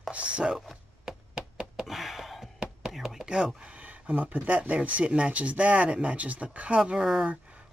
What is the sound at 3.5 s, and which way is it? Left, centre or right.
Speech, right.